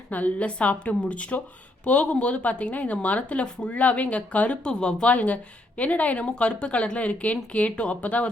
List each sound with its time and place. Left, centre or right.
0.1 s speech: left